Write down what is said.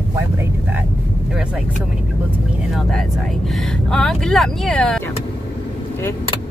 Why would I do that? There was like so many people to meet and all that. So I, ah, gelapnya. Eh.